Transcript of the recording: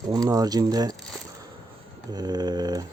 Onun haricinde.